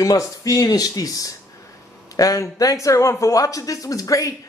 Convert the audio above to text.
You must finish this. And thanks everyone for watching. This was great.